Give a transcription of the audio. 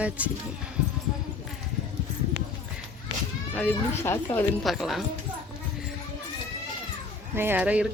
அது எப்படி ஷாக் ஆகுதுன்னு பார்க்கலாம். நான் யாரோ.